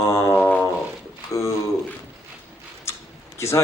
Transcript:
그 기사.